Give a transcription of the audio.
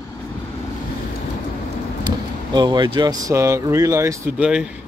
Oh, I just realized today.